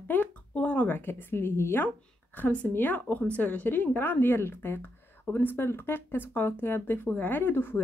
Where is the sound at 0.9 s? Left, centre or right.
Left.